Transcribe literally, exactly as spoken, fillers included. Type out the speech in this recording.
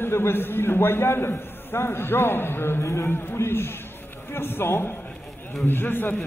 Voici Loyal Saint-Georges, une pouliche pur sang de Jeu Saint.